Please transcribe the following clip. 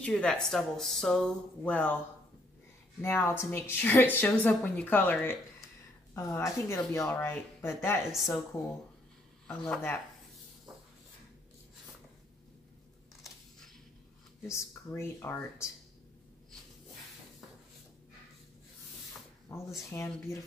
Drew that stubble so well. Now to make sure it shows up when you color it. I think it'll be all right, but that is so cool. I love that. Just great art. All this hand beautiful.